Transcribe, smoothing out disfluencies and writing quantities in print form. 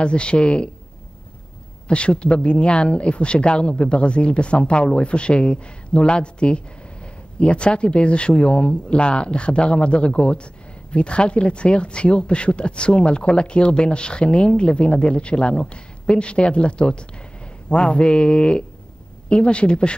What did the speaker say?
זה שפשוט בבניין, איפה שגרנו בברזיל, בסן פאולו, איפה שנולדתי, יצאתי באיזשהו יום לחדר המדרגות והתחלתי לצייר ציור פשוט עצום על כל הקיר בין השכנים לבין הדלת שלנו, בין שתי הדלתות. וואו. ואימא שלי פשוט